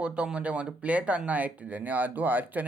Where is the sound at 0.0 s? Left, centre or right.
Centre.